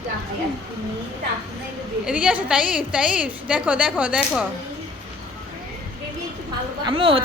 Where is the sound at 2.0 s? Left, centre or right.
Centre.